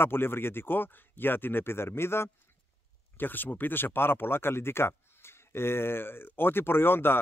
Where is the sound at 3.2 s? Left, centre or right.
Left.